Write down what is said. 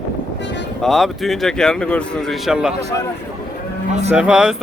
Abi tüyünce karını görürsünüz inşallah. Sefa.